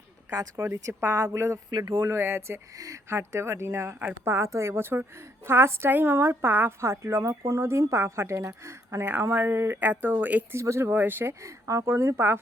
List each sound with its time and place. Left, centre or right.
0.5 s speech: right
2.7 s speech: right
3.1 s speech: right
6.8 s speech: right
10.5 s speech: right
11.4 s speech: right